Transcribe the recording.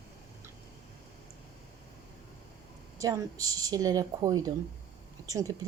Cam şişelere koydum. Çünkü